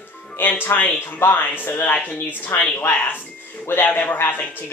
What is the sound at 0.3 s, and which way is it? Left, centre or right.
Speech, left.